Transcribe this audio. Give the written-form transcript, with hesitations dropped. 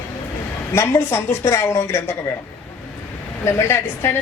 നമ്മൾ സന്തുഷ്ടരാവണമെങ്കിൽ എന്തൊക്കെ വേണം? നമ്മളുടെ അടിസ്ഥാന.